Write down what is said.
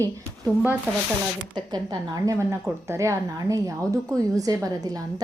ತುಂಬ ಸವಕಲಾಗಿರ್ತಕ್ಕಂಥ ನಾಣ್ಯವನ್ನು ಕೊಡ್ತಾರೆ. ಆ ನಾಣ್ಯ ಯಾವುದಕ್ಕೂ ಯೂಸೇ ಬರೋದಿಲ್ಲ ಅಂತ.